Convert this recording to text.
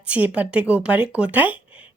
এপার থেকে ওপারে কোথায়?